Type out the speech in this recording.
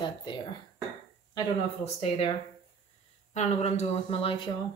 That there. I don't know if it'll stay there. I don't know what I'm doing with my life, y'all.